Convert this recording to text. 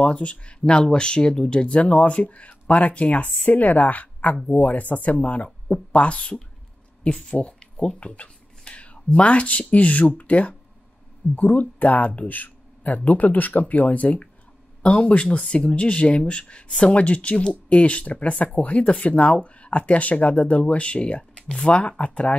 Na lua cheia do dia 19, para quem acelerar agora, essa semana, o passo e for com tudo. Marte e Júpiter grudados, é a dupla dos campeões, hein? Ambos no signo de Gêmeos, são um aditivo extra para essa corrida final até a chegada da lua cheia. Vá atrás.